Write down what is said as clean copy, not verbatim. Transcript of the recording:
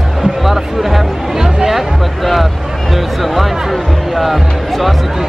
A lot of food I haven't eaten yet, but there's a line for the sausage and